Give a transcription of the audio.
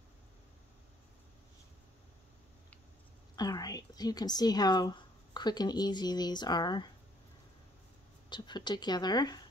All right, you can see how quick and easy these are to put together.